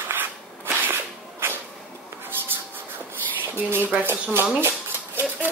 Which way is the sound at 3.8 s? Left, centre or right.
Right.